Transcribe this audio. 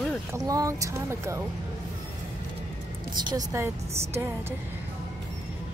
Work a long time ago. It's just that it's dead.